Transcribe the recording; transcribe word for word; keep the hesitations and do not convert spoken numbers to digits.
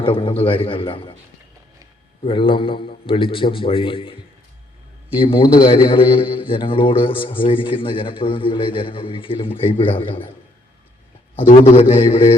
മൂന്ന് കാര്യങ്ങളിലാണ്: വെള്ളം, വെളിച്ചം, വഴി. ഈ മൂന്ന് കാര്യങ്ങളിൽ ജനങ്ങളോട് സഹകരിക്കുന്ന ജനപ്രതിനിധികളെ ജനങ്ങൾ ഒരിക്കലും കൈവിടാറില്ല. അതുകൊണ്ട് തന്നെ ഇവിടെ.